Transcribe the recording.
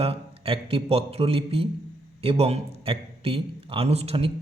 একটি পত্রলিপি এবং একটি আনুষ্ঠানিক।